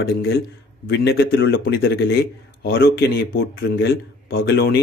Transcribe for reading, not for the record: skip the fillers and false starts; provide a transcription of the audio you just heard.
பாடுங்கள். விண்ணகத்தில் உள்ள புனிதர்களே, ஆரோக்கியனையை போற்றுங்கள். பகலோனே.